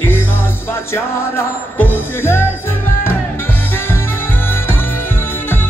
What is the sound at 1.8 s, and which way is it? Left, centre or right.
Music, left.